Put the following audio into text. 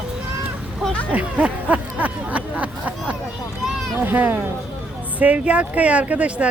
Sevgi Akkaya arkadaşlar.